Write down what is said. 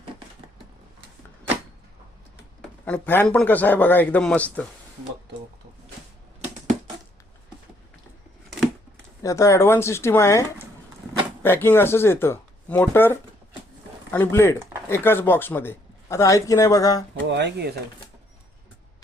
आणि फॅन पण कसा आहे बघा, एकदम मस्त. बघतो बघतो. आता ॲडव्हान्स सिस्टीम आहे, पॅकिंग असंच येतं, मोटर आणि ब्लेड एकाच बॉक्समध्ये. आता आहेत की नाही बघा. हो, आहे की साहेब.